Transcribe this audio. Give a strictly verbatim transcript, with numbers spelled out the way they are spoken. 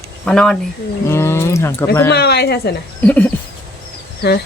มานอนนี่ อืมห่างกลับ มัน มา คือมาไวแท้สนะ ฮะ